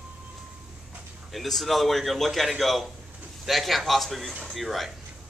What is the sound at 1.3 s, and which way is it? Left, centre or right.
A man's voice, centre.